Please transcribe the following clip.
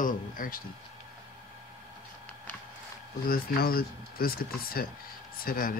Actually. Okay, let's get the set at it.